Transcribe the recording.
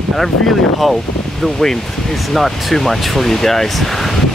And I really hope the wind is not too much for you guys.